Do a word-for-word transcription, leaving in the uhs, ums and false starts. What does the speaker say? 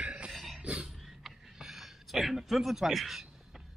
zweihundertfünfundzwanzig.